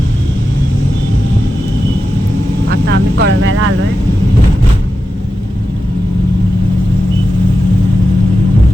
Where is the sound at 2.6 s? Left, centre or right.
Right.